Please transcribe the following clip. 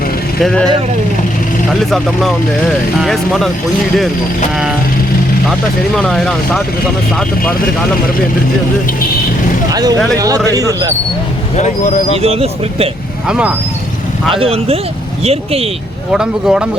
எது? கல் சாப்பிட்டோம்னா வந்து கேஸ் மட்டும் அது பொங்கிக்கிட்டே இருக்கும். சாப்பிட்டா செரிமானம் ஆயிரும். அதை சாப்பிட்டு பேசாம சாப்பிட்டு படுத்துட்டு காலைல மறுபடியும் எந்திரிச்சு வந்து அது உங்களுக்கு நல்லா வேலைக்கு ஓடுறது. தெரியுது இல்ல? வேலைக்கு ஓடுறது. இது வந்து ஸ்பிரிட்டு. ஆமாம். அது வந்து இயற்கை. உடம்புக்கு.